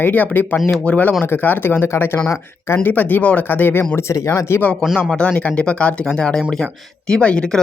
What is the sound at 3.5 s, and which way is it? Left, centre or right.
Speech, left.